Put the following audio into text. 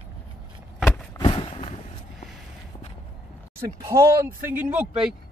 Most important thing in rugby.